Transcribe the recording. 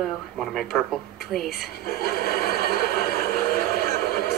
Want to make purple? Please.